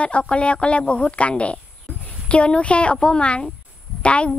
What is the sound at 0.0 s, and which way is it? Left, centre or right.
A woman's voice, left.